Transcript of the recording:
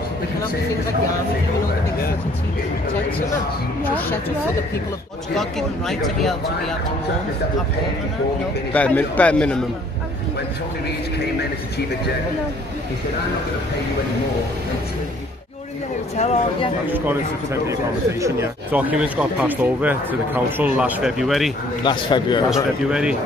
There cannot be things like the army, you know, the big fucking tents and that. Just set up for the people of God-given right to be able to warm, have warmth and that, you know. Bare minimum. When Tony Reeds came in as the chief executive, he said, I'm not going to pay you any more until you... You're in the hotel, aren't you? I've just gone into temporary accommodation, yeah. Documents got passed over to the council last February. Last February. Last February.